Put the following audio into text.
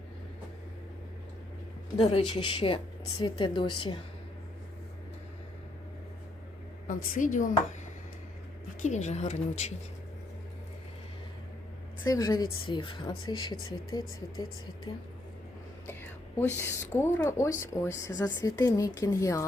До речі, ще цвіте досі онцидіум. Який він же гарнючий. Цей вже відцвів, а цей ще цвіте, цвіте, цвіте. Ось скоро, ось-ось зацвіте мій кінгіан.